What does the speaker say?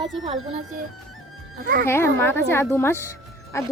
আছে, ফাল্গুন আছে। হ্যাঁ, মা কাছে আর 2 মাস। আর।